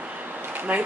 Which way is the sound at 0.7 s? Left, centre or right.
Right.